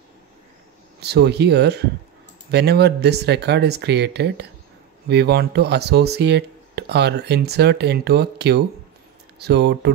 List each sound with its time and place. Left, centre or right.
1.0 s speech: right